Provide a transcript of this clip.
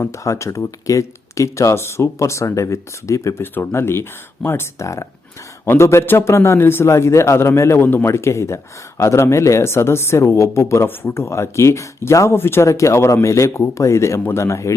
ಚಟುವಟಿಕೆ Kichcha super Sunday with Sudeep ಎಪಿಸೋಡ್ನಲ್ಲಿ ಮಾಡಿಸಿದ್ದಾರೆ. ಒಂದು ಬೆರ್ಚಪ್ಪನನ್ನ ನಿಲ್ಲಿಸಲಾಗಿದೆ. ಅದರ ಮೇಲೆ ಒಂದು ಮಡಿಕೆ ಇದೆ. ಅದರ ಮೇಲೆ ಸದಸ್ಯರು ಒಬ್ಬೊಬ್ಬರ ಫೋಟೋ ಹಾಕಿ ಯಾವ ವಿಚಾರಕ್ಕೆ ಅವರ ಮೇಲೆ ಕೋಪ ಇದೆ ಎಂಬುದನ್ನು ಹೇಳಿ.